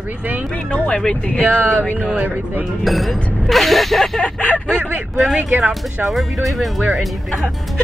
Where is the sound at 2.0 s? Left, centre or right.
Right.